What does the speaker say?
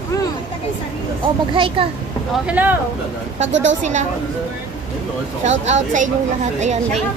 Oh, mag-hi ka. Oh, hello. Pagod daw sila. Shout out sa inyong lahat. Ayan, may